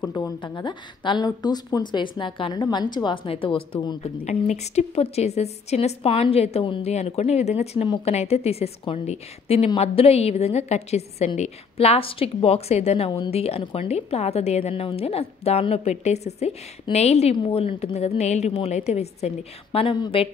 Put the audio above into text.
ఉంటాం కదా, దానిలో 2 స్పూన్స్ వేసినా కానివ్వండి మంచి వాసన అయితే వస్తూ ఉంటుంది. And next tip వచ్చేసేసి చిన్న స్పాంజ్ అయితే ఉంది అనుకోండి, ఈ విధంగా చిన్న ముక్కనైతే తీసేసుకోండి. దీన్ని మధ్యలో ఈ విధంగా కట్ చేసేసండి. ప్లాస్టిక్ బాక్స్ ఏదైనా ఉంది అనుకోండి, పాతది ఏదైనా ఉంది దానిలో పెట్టేసేసి నెయిల్ రిమూవల్ ఉంటుంది కదా, నెయిల్ రిమూవల్ అయితే వేసేసండి. మనం వెట్